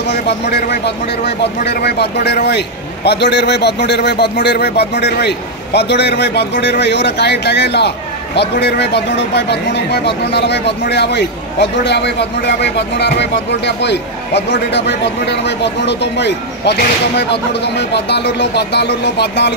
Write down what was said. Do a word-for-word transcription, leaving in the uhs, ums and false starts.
పది, పదమూడు ఇరవై, పదమూడు ఇరవై, పదమూడు ఇరవై, పదమూడు ఇరవై, పదమూడు ఇరవై, పదమూడు ఇరవై, పదమూడు ఇరవై, పదమూడు ఇరవై, పదమూడు ఇరవై, పదమూడు ఇరవై. ఎవరు కాయ ఇట్లాగే ఇలా. పదమూడు ఇరవై, పదమూడు రూపాయి, పదమూడు ముప్పై, పదమూడు నలభై, పదమూడు యాభై, పదమూడు యాభై, పదమూడు యాభై, పదమూడు అరవై, పదమూడు డెబ్బై, పదమూడు డెబ్బై, పదమూడు ఎనభై, పదమూడు తొంభై, పదమూడు తొంభై, పదమూడు తొంభై, పద్నాలుగులో, పద్నాలుగులో, పద్నాలుగు.